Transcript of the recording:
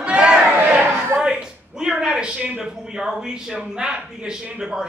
America! That's right. We are not ashamed of who we are. We shall not be ashamed of our